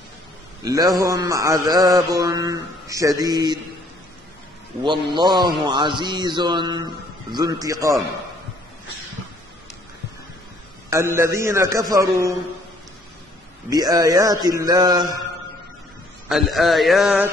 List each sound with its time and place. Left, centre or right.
0.7 s mantra: centre
4.8 s a man's voice: centre
7.3 s mantra: centre
10.9 s mantra: centre
13.7 s mantra: centre
16.3 s a man's voice: centre